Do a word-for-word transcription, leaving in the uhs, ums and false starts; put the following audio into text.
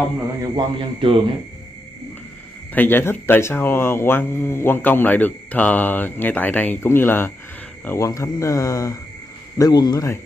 Là nghĩa Quan Văn Trường ấy. Thầy giải thích tại sao quan quan công lại được thờ ngay tại đây cũng như là quan thánh đế quân đó thầy.